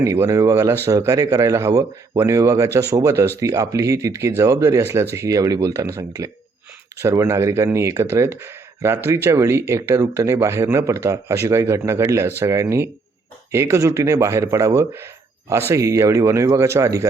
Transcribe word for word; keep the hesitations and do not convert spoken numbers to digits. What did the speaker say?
वनविभागाला सहकार्य करायला हवं. वनविभागाच्या सोबतच ती आपलीही तितकी जबाबदारी असल्याचंही यावेळी बोलताना सांगितले. सर्व नागरिकांनी एकत्र येत रात्रीच्या वेळी एकट्या दुकट्याने बाहेर न पडता अशी काही घटना घडल्यास सगळ्यांनी एकजुटीने बाहेर पडावं, असंही यावेळी वनविभागाच्या अधिकारी.